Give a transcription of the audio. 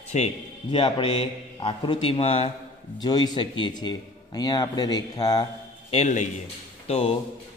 છે, જે આપણે આકૃતિમાં જોઈ શકીએ છીએ. અહીંયા આપણે રેખા એલ લઈએ તો.